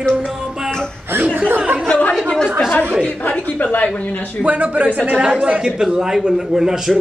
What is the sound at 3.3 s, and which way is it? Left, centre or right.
Speech, left.